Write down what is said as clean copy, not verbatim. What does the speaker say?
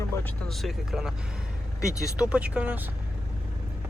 Бачите на своїх екранах. П'ятиступочка у нас.